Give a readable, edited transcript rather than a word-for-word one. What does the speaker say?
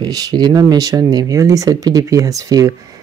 He did not mention name. He only said PDP has failed.